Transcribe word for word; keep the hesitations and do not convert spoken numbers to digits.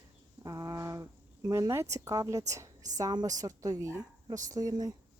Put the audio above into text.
Мене цікавлять саме сортові рослини.